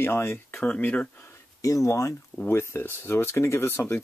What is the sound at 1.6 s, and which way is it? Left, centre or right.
Speech, left.